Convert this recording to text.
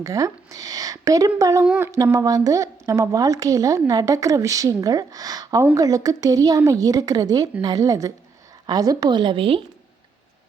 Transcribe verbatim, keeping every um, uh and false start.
பெரும்பாலும் நம்ம வந்து நம்ம வாழ்க்கையில் நடக்கிற விஷயங்கள் அவங்களுக்கு தெரியாமல் இருக்கிறதே நல்லது. அது போலவே.